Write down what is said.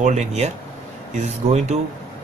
Hold in here. It is going to